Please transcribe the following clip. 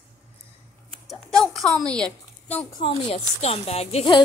Don't call me a scumbag, because.